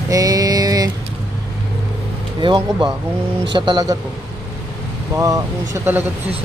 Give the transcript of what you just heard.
Eh, ewan ko ba kung siya talaga to. Baka kung siya talaga to si